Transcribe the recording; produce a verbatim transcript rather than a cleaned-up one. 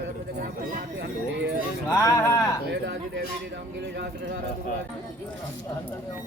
સ્વાહા.